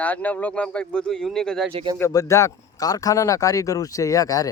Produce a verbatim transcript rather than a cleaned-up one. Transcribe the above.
આજના બ્લોગમાં આમ કંઈક બધું યુનિક જ આવે છે, કેમ કે બધા કારખાનાના કારીગરો જ છે એક હારે.